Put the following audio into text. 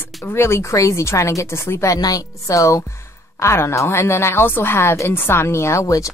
Really crazy trying to get to sleep at night, so I don't know. And then I also have insomnia, which